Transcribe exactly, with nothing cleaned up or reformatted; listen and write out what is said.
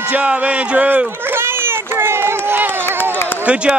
Good job, Andrew. Play, Andrew. Good job.